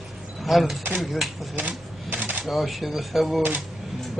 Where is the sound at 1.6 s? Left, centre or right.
Right.